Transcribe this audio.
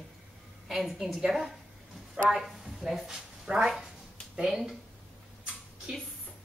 Hands in together. Right, left, right, bend, kiss.